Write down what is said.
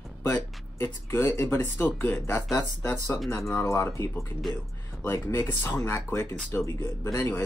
But it's good, but it's still good. That's something that not a lot of people can do. Like, make a song that quick and still be good. But anyways,